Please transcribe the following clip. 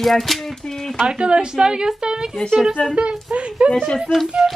Arkadaşlar göstermek istiyorum size. Yaşasın.